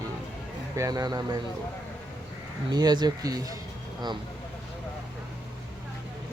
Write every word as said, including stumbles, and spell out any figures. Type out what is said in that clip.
Banana mango, Miyazaki um.